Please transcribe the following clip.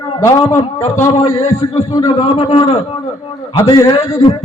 നാമം കർത്താവായ യേശു ക്രിസ്തുവിന്റെ നാമമാണ്. അത് ഏത് ദുഷ്ട